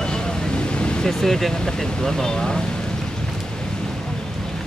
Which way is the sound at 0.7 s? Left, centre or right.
Left.